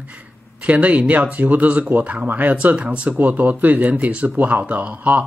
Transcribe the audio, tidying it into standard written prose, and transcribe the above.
甜的饮料几乎都是果糖嘛，还有蔗糖吃过多，对人体是不好的哦，哈。